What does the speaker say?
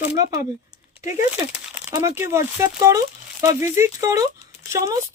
তোমরা পাবে, ঠিক আছে? আমাকে হোয়াটসঅ্যাপ করো বা ভিজিট করো সমস্ত।